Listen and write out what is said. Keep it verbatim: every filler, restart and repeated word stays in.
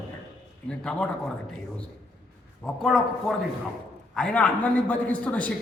నేను టమాటా కూర తింటా ఈరోజు. ఒక్కోళ్ళు ఒక్క కూర తింటున్నాం, అయినా అందరినీ బతికిస్తున్న శక్తి.